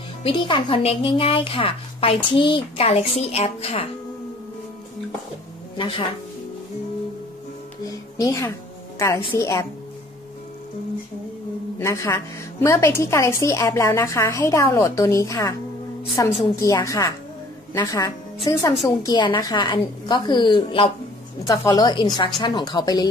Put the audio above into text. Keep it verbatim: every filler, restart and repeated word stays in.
วิธีการ Connect ง่ายๆค่ะ ไปที่ Galaxy App ค่ะ นะคะ นี่ค่ะ Galaxy App นะคะ เมื่อไปที่ Galaxy App แล้วนะคะ ให้ดาวน์โหลดตัวนี้ค่ะ Samsung Gear ค่ะ นะคะ ซึ่ง Samsung Gear นะคะ อันก็คือเราจะ follow instruction ของเขาไปเ